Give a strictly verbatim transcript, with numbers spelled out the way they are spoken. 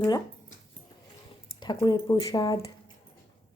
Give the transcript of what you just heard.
বন্ধুরা, ঠাকুরের প্রসাদ।